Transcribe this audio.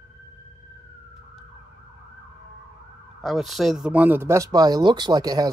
I would say that the one that the Best Buy looks like it has